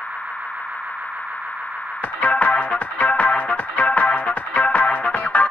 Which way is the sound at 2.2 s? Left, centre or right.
Left.